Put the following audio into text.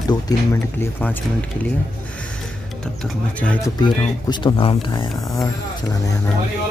2-3 minute के लिए, 5 minute के लिए। तब तक मैं चाय तो पी रहा हूँ। कुछ तो नाम था यार, चला गया नाम।